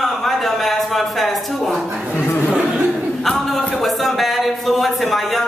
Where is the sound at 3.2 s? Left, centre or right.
Centre.